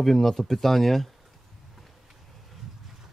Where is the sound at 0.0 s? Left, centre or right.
Centre.